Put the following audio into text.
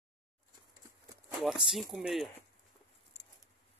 Lote 56.